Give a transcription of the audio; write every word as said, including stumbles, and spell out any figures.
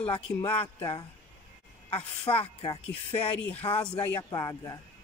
Que mata, a faca que fere, rasga e apaga.